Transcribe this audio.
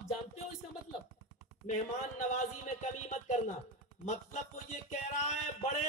जानते हो इसका मतलब? मेहमान नवाजी में कमी मत करना। मतलब वो ये कह रहा है बड़े।